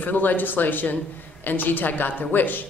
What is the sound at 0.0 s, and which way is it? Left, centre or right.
A woman's voice, left.